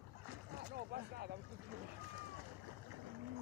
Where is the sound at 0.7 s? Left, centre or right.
Centre.